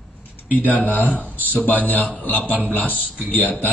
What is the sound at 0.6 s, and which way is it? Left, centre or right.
A man's voice, left.